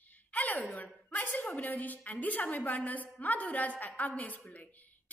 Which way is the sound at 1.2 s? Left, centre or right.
Left.